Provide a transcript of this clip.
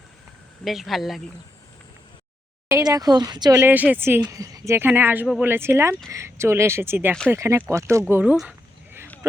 বেশ ভাল লাগলো। এই দেখো চলে এসেছি, যেখানে আসবো বলেছিলাম চলে এসেছি। দেখো এখানে কত গরু।